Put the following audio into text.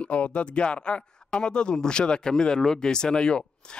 Oo dad gaar ah ama dadun bulshada ka mida loo geysanayo.